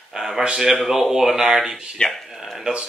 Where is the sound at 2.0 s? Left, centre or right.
Left.